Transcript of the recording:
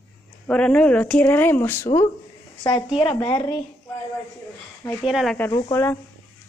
Ora noi lo tireremo su. Sai, tira Barry. Vai, vai, tira. Vai, tira la carrucola.